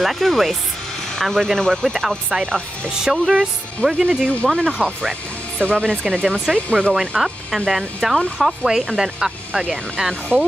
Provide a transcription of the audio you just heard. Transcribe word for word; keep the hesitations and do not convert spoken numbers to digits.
Lateral raise, and we're gonna work with the outside of the shoulders. We're gonna do one and a half rep. So Robin is gonna demonstrate. We're going up and then down halfway and then up again, and hold.